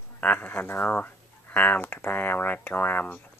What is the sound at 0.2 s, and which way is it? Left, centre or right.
Speech, left.